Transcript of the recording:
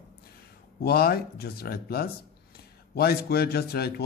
Y, just write plus. Y squared, just write.